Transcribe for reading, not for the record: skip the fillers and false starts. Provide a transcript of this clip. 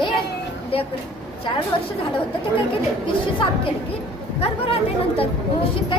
लेकर 4 वर्ष झालं होतं, ते काय केले, पिशवी साफ केली की गर्भ राहते. नंतर पिशवीत काय.